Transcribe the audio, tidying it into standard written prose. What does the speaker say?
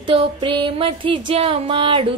તો પ્રેમથી જમાડું.